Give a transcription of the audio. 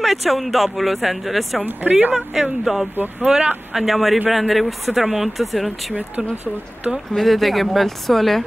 E c'è un dopo Los Angeles, c'è un prima e un dopo. Ora andiamo a riprendere questo tramonto se non ci mettono sotto. Vedete che bel sole?